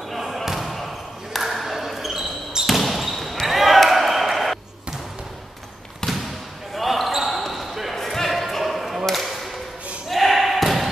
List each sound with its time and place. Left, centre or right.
0.1 s basketball bounce: centre
6.0 s basketball bounce: centre
6.7 s basketball bounce: centre
7.9 s basketball bounce: centre
9.0 s a sound: centre
10.0 s basketball bounce: centre